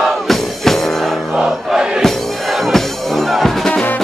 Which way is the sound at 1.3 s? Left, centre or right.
Centre.